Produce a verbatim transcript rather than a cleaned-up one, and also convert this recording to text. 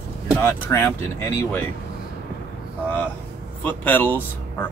You're not cramped in any way. Uh, foot pedals are